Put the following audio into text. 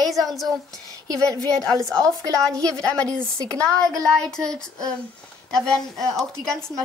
Laser und so. Hier wird alles aufgeladen. Hier wird einmal dieses Signal geleitet. Da werden auch die ganzen